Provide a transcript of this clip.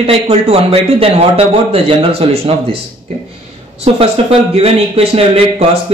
Theta equal to 1 by 2, then what about the general solution of this? Okay. So first of all, given equation I will write cos square.